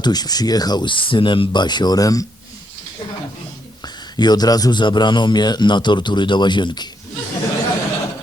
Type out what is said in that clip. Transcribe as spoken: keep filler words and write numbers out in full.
Tatuś przyjechał z synem Basiorem i od razu zabrano mnie na tortury do łazienki.